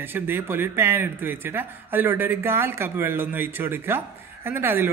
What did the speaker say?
ശേഷം ഇതേപോലെ ഒരു പാൻ എടുത്ത് വെച്ചിട്ട് അതിലോട്ട് ഒരു 1/4 കപ്പ് വെള്ളം ഒന്ന് ഒഴിച്ചു കൊടുക്കുക. എന്നിട്ട് അതിലോട്ട്